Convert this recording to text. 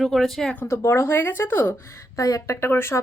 করেছে, এখন তো বড় হয়ে গেছে তো, তাই একটা একটা করে সব।